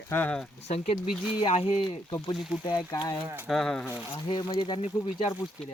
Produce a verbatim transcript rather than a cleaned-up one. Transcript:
हा हा संकेत बीजी आहे, कंपनी कुठे आहे, काय आहे, हा हा हा हे म्हणजे त्यांनी खूप विचारपूस केली.